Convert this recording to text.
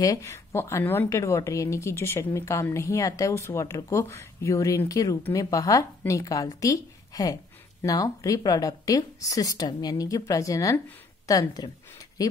है वो unwanted water यानी कि जो शरीर में काम नहीं आता है उस वाटर को यूरिन के रूप में बाहर निकालती है। Now reproductive system यानी कि प्रजनन तंत्र।